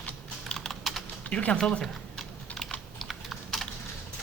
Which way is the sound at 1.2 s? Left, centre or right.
Left.